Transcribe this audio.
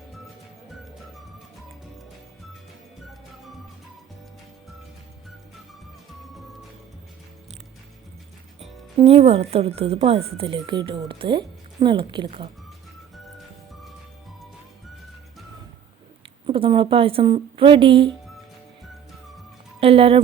ഇനി വറുത്തെടുത്തത് പായസത്തിലേക്ക് ഇട്ട് കൊടുത്ത് ഒന്ന് ഇളക്കിയെടുക്കാം. അപ്പോൾ നമ്മളെ പായസം റെഡി. എല്ലാവരും.